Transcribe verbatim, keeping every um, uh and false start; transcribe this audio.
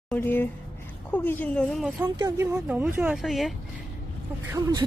우리 코기 진도는 뭐 성격이 뭐 너무 좋아서 얘 어떻게 하면 좋.